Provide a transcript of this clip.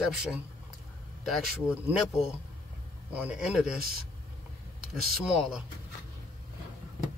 Exception, the actual nipple on the end of this is smaller.